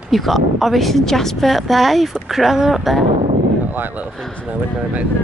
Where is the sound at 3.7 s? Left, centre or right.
Right.